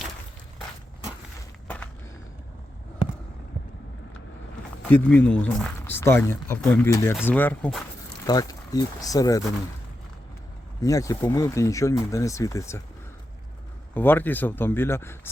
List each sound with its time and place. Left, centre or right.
1.6 s a sound: centre
4.9 s speech: centre
10.8 s speech: centre
13.9 s speech: centre